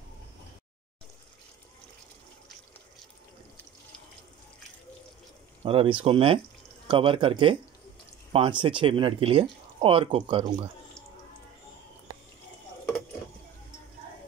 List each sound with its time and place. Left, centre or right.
5.6 s speech: right